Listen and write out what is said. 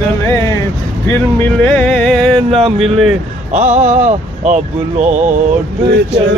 चले, फिर मिले ना मिले, आ अब लौट चले।